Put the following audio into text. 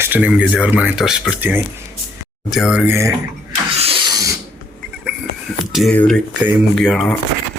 ಅಷ್ಟು ನಿಮಗೆ ದೇವ್ರ ಮನೆ ತೋರಿಸ್ಬಿಡ್ತೀನಿ. ದೇವ್ರಿಗೆ ಕೈ ಮುಗಿಯೋಣ.